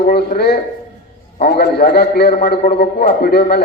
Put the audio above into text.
ಗೊಳಿಸ್ರಿ. ಅವಂಗಲ್ಲಿ ಜಾಗ ಕ್ಲಿಯರ್ ಮಾಡಿ ಕೊಡ್ಬೇಕು. ಆ PDO ಮೇಲೆ.